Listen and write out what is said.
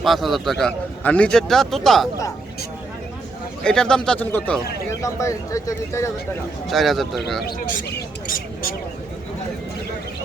5,000 টাকা। আর নিচেরটা তোতা, এটার দাম চাচ্ছেন কত? 4,000 টাকা।